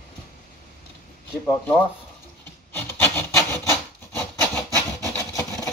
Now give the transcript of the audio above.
Gyproc knife.